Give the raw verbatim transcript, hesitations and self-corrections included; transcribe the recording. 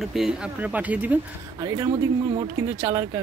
আপনারা পাঠিয়ে দিবেন। আর এটার মধ্যে মোট কিন্তু চালার।